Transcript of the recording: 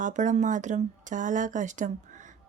ఆపడం మాత్రం చాలా కష్టం.